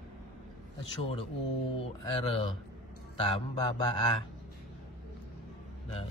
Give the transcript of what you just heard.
Astro được UR833A. Đấy.